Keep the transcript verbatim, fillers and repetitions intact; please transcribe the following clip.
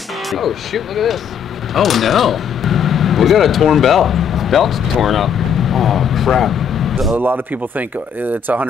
Oh shoot, look at this. Oh no. We got a torn belt. Belt's torn up. Oh crap. A lot of people think it's a hundred.